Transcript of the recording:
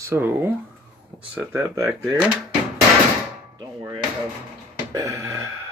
So we'll set that back there. Don't worry, I have